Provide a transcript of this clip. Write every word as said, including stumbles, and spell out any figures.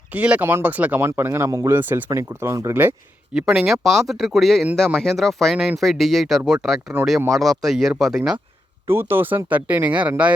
கீழே கமெண்ட் பாக்ஸில் கமெண்ட் பண்ணுங்கள். நம்ம உங்களுக்கு சேல்ஸ் பண்ணி கொடுத்தலாம் நண்பர்களே. இப்போ நீங்கள் பார்த்துட்டு இருக்கக்கூடிய இந்த Mahindra five nine five D I turbo டிராக்டர்னுடைய model of the year பார்த்தீங்கன்னா டூ தௌசண்ட் தேர்ட்டீனுங்க. ரெண்டாயிரத்தி.